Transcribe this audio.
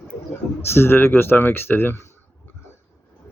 Sizlere göstermek istedim.